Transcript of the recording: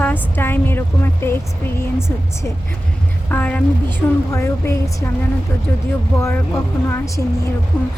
First time এরকম একটা experience হচ্ছে। আর আমি ভীষণ ভয়ও পেয়ে গেছিলাম জানো তো, যদিও বর কখনো আসেনি এরকম।